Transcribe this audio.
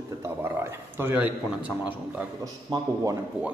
Sitten tavaraa. Ja tosiaan ikkunat samaan suuntaan kuin tuossa makuuhuoneen puolella.